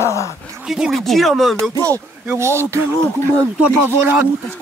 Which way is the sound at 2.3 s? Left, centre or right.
Right.